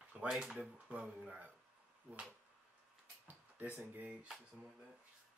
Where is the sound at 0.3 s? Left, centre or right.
Centre.